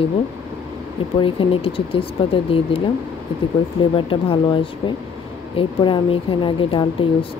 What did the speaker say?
দেব। এরপর এখানে কিছু তেজপাতা দিয়ে দিলাম, এতে করে ফ্লেভারটা ভালো আসবে। এরপরে আমি এখানে আগে ডালটা ইউজ।